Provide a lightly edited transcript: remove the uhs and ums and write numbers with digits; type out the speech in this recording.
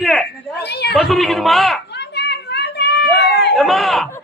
Bus நிக்குதுமா? ஏமா?